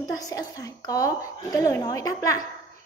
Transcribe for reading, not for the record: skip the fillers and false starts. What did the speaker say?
Chúng ta sẽ phải có những cái lời nói đáp lại.